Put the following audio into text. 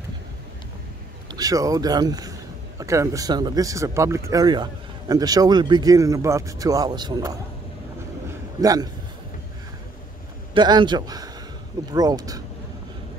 Show, then I can understand, but this is a public area and the show will begin in about 2 hours from now. Then the angel who brought